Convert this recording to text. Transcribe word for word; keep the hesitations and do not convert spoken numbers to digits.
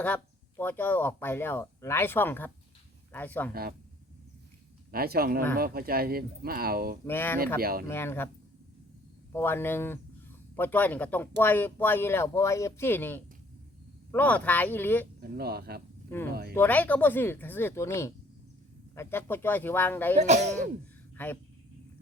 ครับพอจ้อยออกไปแล้ว หลายช่องครับ หลายช่อง ครับ หลายช่องแล้ว อ่า ว่าพอใจที่มาเอา แมนครับ เม็ดเดียวนี่ แมนครับ เพราะว่าหนึ่งพอจ้อยนี่ก็ต้องปล่อยปล่อยอยู่แล้วเพราะว่า FC นี่รอถ่ายอีหลี เพิ่นรอครับ อืม รออยู่ ตัวใดก็บ่ซื้อถ้าซื้อตัวนี้ก็จักพ่อจ้อยสิวางใดหนึ่งให้